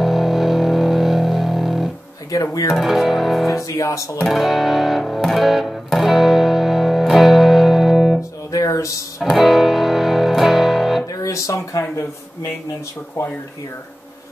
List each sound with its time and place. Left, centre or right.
0.0 s music: centre
3.6 s speech: left
4.3 s speech: centre
5.1 s music: centre
8.5 s music: left
9.2 s music: centre
11.2 s speech: left